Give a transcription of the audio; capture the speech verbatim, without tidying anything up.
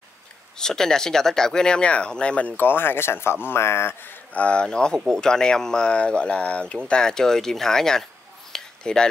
Xuất Chân Đẹp xin chào tất cả quý anh em nha. Hôm nay mình có hai cái sản phẩm mà uh, nó phục vụ cho anh em uh, gọi là chúng ta chơi gym Thái nha. Thì đây.